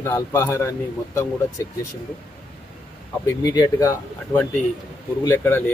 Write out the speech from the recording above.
అల్పాహారాన్ని మొత్తం కూడా చెక్ చేసిండ్రు. అప్పుడు ఇమ్మీడియట్గా అటువంటి పురుగులు ఎక్కడా లేవు.